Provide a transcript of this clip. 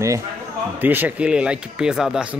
Né? Deixa aquele like pesadaço.